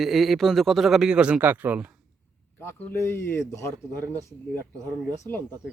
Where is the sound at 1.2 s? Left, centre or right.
Centre.